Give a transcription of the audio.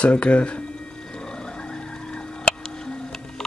So good.